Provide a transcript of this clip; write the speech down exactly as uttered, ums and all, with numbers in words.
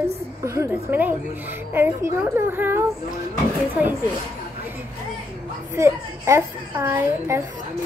That's my name. And if you don't know how, here's how you do it. F I F.